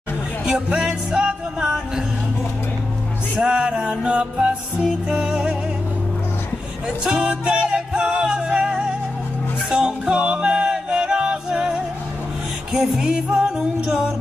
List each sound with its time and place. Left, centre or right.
0.5 s music: centre
3.4 s music: right
7.1 s music: centre
12.9 s music: centre